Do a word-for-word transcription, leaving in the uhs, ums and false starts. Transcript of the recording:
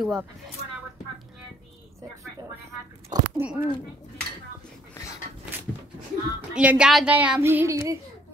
Up. You goddamn idiot.